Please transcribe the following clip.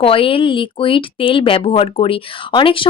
Coil, liquid তেল ব্যবহার করি। অনেক।